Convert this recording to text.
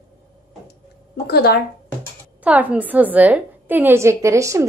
Bu kadar. Tarifimiz hazır. Deneyeceklere şimdi.